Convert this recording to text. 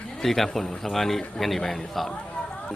ဆေးခန်းဖွင့်တော့ 15 နေ့ညနေပိုင်းကနေစပြီ။